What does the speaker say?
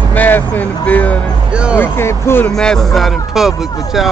Master in the building. Yeah. We can't pull the masters out in public, but y'all.